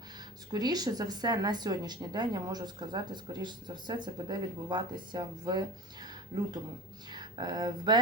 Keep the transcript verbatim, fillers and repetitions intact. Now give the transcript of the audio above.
Скоріше за все, на сьогоднішній день я можу сказати, скоріше за все, це буде відбуватися в лютому. Е, В.